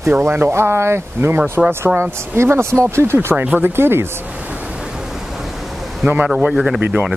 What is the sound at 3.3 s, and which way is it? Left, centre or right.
Speech, right.